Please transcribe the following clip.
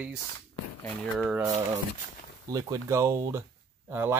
And your liquid gold light.